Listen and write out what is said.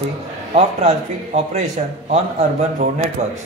Of traffic operation on urban road networks.